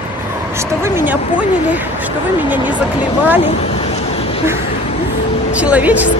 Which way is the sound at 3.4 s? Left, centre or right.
Left.